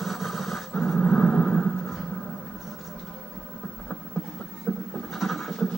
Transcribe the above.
(no speech)